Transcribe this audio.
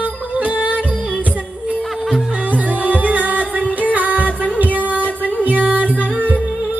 เหมือนสัญญา สัญญาสัญญาสัญญาสัญญาสัญ